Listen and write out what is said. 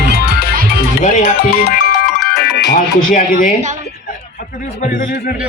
Is very happy. ಬಹಳ ಖುಷಿಯಾಗಿದೆ.